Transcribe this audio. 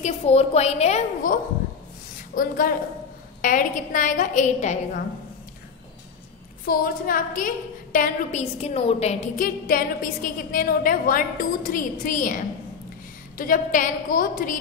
के 4 कॉइन है वो उनका ऐड कितना आएगा, 8 आएगा। फोर्थ में आपके 10 रुपीज़ के नोट हैं, ठीक है। 10 रुपीज़ के कितने नोट हैं, 1 2 3, 3 हैं। तो जब 10 को 3